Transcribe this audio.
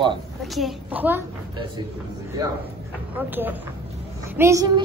Ok, pourquoi? C'est bien. Ok. Mais j'aime.